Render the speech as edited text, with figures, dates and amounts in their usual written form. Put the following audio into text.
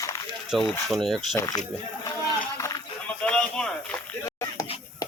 1461 રૂપિયા.